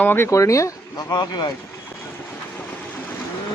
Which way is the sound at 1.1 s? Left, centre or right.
Left.